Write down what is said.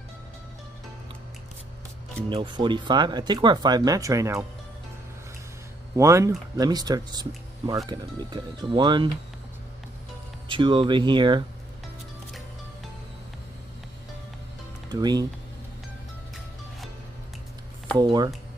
No 45. I think we're at 5 match right now. 1. Let me start marking them because 1, 2 over here, 3, 4.